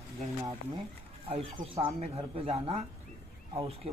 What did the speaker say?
दाहिने हाथ में, और इसको शाम में घर पे जाना और उसके।